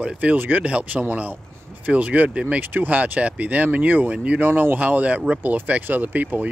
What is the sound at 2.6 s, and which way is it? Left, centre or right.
Speech, right.